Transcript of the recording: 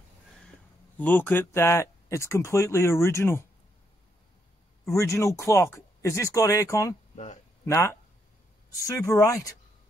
Look at that. It's completely original. Original clock. Has this got aircon? No. Nah. Super 8.